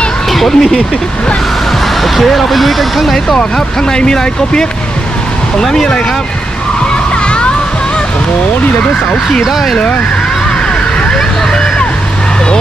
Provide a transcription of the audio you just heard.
คนมี โอเคเราไปลุยกันข้างในต่อครับ ข้างในมีอะไรโกเปียก ตรงนั้นมีอะไรครับ โอ้โหนี่ไดโนเสาร์ขี่ได้เหรอ